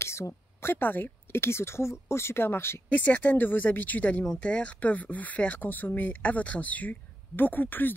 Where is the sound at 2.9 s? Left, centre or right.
Left.